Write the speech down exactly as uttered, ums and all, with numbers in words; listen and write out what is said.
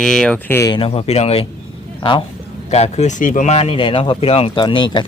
โอเคเนาะพ่อพี่น้องเอ้ย เอาก็คือสีประมาณนี้แหละเนาะพ่อพี่น้องตอนนี้ก็